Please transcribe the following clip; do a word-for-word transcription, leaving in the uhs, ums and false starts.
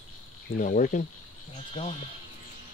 You're not working? Yeah, it's going.